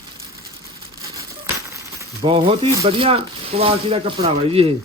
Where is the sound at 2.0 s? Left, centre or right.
Centre.